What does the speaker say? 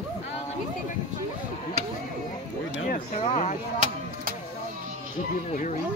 Let me see if I can find it. Way down Yes, there are. See people here eat.